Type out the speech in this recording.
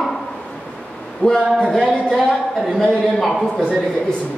وكذلك الرماية اللي هي المعطوف كذلك اسم.